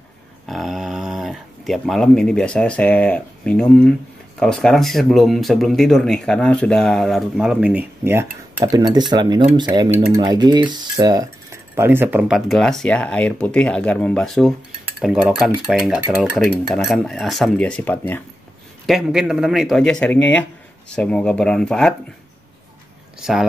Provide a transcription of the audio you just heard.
Tiap malam ini biasanya saya minum. Kalau sekarang sih sebelum tidur nih, karena sudah larut malam ini ya. Tapi nanti setelah minum saya minum lagi paling seperempat gelas ya air putih agar membasuh tenggorokan supaya nggak terlalu kering, karena kan asam dia sifatnya. Oke, mungkin teman-teman itu aja sharingnya ya. Semoga bermanfaat. Salam.